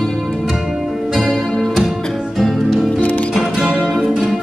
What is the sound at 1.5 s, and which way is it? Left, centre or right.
Music, centre.